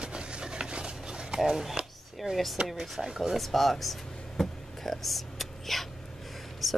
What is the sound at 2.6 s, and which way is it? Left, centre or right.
Speech, right.